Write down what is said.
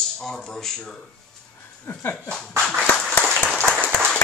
On a brochure.